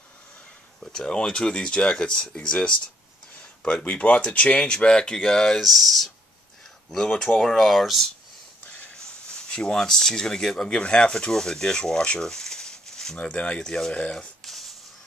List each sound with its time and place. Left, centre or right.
0.7 s speech: centre
5.2 s speech: centre
7.2 s speech: centre
9.0 s speech: centre
14.1 s a sound: centre